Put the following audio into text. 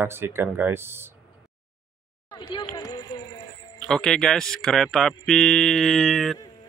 Menyaksikan guys. Oke guys, kereta api.